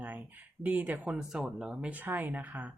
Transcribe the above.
ไง ดีแต่คนโสดเหรอ ไม่ใช่นะคะ